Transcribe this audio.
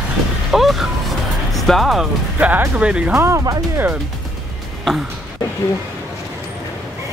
Oh, stop. You're aggravating, huh? Right here. Thank you.